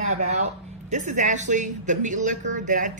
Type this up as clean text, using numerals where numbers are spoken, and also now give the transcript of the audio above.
Have out. This is actually the meat liquor that I